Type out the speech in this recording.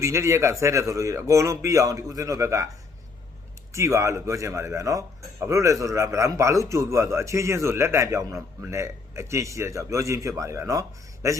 ဒီနေ့တရက်ကဆဲတယ်ဆိုလို့အကုန်လုံးပြီးအောင်ဒီဦးဇင်းတို့ဘက်ကကြည့်ပါလို့ပြောချင်ပါတယ်ဗျာနော်။ဘာဖြစ်လို့လဲဆိုတော့ဒါဘာလို့ကြိုပြောရဆိုအချင်းချင်းဆိုလက်တံပြောင်းမနဲ့အကျင့်ရှိတဲ့ကြောင့်ပြောခြင်းဖြစ်ပါတယ်ဗျာနော်။လက်ရှိ။